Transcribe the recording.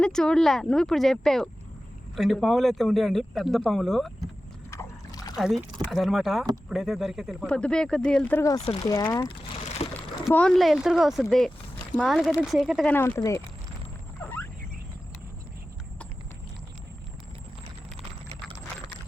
చూడలే, నువ్వు ఇప్పుడు చెప్పావు. రెండు పాములు అయితే ఉండేయండి, పెద్ద పాములు. అదనమాట. ఇప్పుడైతే దొరికే తెలిపోతాం. పొద్దుపోయే కొద్ది వెలుతురుగా వస్తుంది, ఫోన్లో వెలుతురుగా వస్తుంది, మామూలుగా చీకటిగానే ఉంటుంది.